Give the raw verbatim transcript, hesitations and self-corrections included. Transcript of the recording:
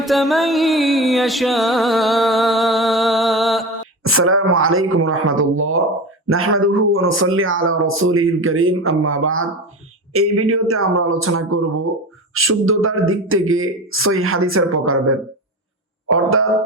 من يشاء। আসসালামু আলাইকুম রহমতুল্লাহ, নাহমাদুহু ওয়া নুসাল্লি আলা রাসূলিহিল কারীম, আম্মা বা'দ। এই ভিডিওতে আমরা আলোচনা করব শুদ্ধতার দিক থেকে সহিহ হাদিসের প্রকারভেদ, অর্থাৎ।